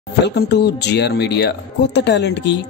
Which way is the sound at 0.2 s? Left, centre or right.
Left.